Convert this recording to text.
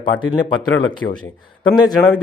પાટીલને પત્ર લખ્યો છે. તમને જણાવી.